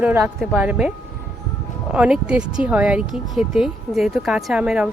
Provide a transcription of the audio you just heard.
রাখতে পারবে। অনেক টেস্টি হয় আর কি খেতে, যেহেতু কাঁচা আমের।